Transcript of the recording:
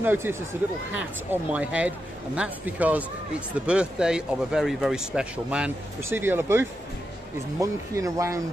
Notice there's a little hat on my head, and that's because it's the birthday of a very, very special man. Receveur LaBouffe is monkeying around